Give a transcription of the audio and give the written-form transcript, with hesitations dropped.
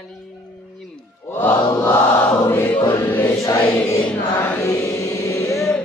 Wallahu bikulli syai'in alim.